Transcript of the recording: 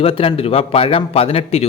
22 രൂപ, പഴം 18 രൂപ.